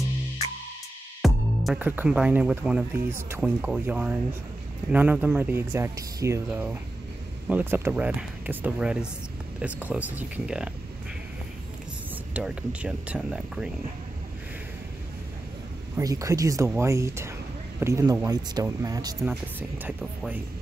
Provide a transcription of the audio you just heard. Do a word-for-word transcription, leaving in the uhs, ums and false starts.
I could combine it with one of these twinkle yarns. None of them are the exact hue though. Well, except the red. I guess the red is as close as you can get. It's dark magenta and that green. Or you could use the white, but even the whites don't match. They're not the same type of white.